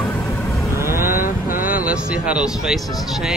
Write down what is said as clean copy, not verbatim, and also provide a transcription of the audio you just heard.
Let's see how those faces change.